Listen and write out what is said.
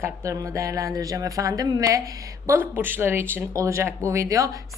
Kartlarımla değerlendireceğim efendim ve balık burçları için olacak bu video.